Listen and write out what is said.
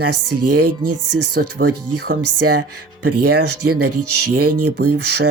Наследницы сотворихомся, прежде наречени бывше.